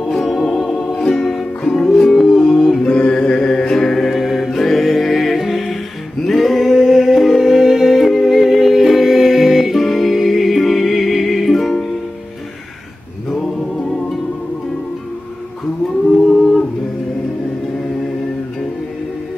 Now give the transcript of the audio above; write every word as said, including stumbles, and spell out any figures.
Kuʻu mele nei. No kuʻu mele.